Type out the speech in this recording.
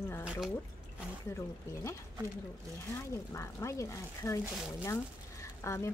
រូតអានេះគឺរូតវាណាយើងរូតវាហើយយើងបើកមកយើងអាចឃើញជាមួយនឹងមាន។